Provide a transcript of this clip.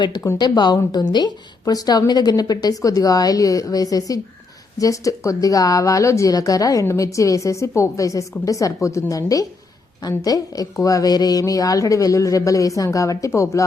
పెట్టుకుంటే బాగుంటుంది. ఇప్పుడు స్టవ్ మీద గిన్నె పెట్టేసి కొద్దిగా ఆయిల్ వేసేసి జస్ట్ కొద్దిగా ఆవాలు, జీలకర్ర, ఎండుమిర్చి వేసేసి పోపు వేసేసుకుంటే సరిపోతుందండి. అంతే, ఎక్కువ వేరే ఏమి ఆల్రెడీ వెల్లుల్లి రెబ్బలు వేసాం కాబట్టి పోపులో.